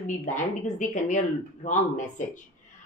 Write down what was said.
Be banned because they convey a wrong message.